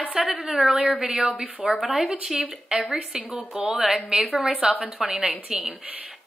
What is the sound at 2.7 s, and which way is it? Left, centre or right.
Speech, right.